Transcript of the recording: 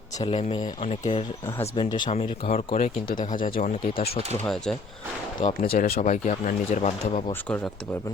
ছেলে মেয়ে, অনেকের হাজব্যান্ডের স্বামীর ঘর করে, কিন্তু দেখা যায় যে অনেকেই তার শত্রু হয়ে যায়। তো আপনি চাইলে সবাইকে আপনার নিজের বাধ্য বা বশ করে রাখতে পারবেন।